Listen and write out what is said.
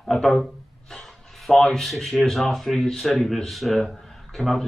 About 5-6 years after he had said he was come out.